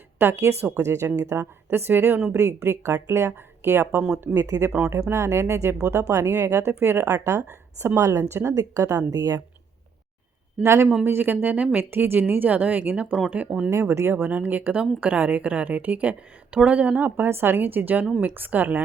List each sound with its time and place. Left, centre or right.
0.2 s speech: right
0.8 s a woman's voice: right
2.3 s a woman's voice: right
7.1 s speech: right
7.9 s a woman's voice: right
8.2 s speech: right
10.6 s speech: right
11.0 s speech: right
11.9 s a woman's voice: right
13.9 s a woman's voice: right
14.2 s a woman's voice: right
17.2 s a woman's voice: right